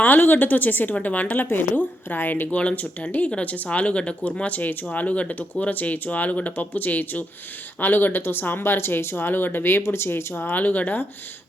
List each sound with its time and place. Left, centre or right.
0.0 s speech: left
10.6 s speech: left